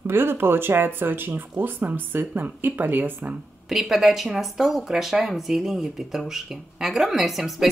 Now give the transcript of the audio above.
Блюдо получается очень вкусным, сытным и полезным. При подаче на стол украшаем зеленью петрушки. Огромное всем спасибо!